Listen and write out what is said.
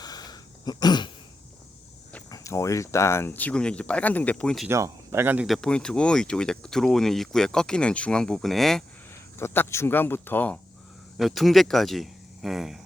일단 지금 여기 이제 빨간 등대 포인트죠. 빨간 등대 포인트고 이쪽 이제 들어오는 입구에 꺾이는 중앙 부분에 딱 중간부터 등대까지, 예.